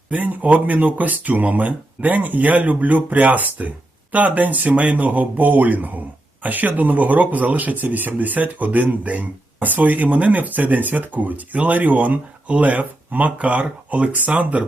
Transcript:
День обміну костюмами, День я люблю прясти та День сімейного боулінгу. А ще до Нового року залишиться 81 день. А свої іменини в цей день святкують Іларіон, Лев, Макар, Олександр.